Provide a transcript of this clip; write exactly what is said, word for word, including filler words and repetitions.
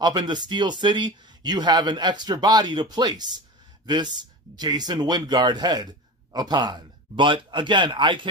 Up in the Steel City, you have an extra body to place this Jason Wyngarde head upon. But again, I can.